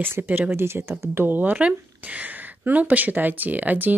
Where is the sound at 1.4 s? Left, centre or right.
Right.